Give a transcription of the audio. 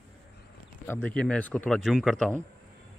अब देखिए मैं इसको थोड़ा जूम करता हूँ।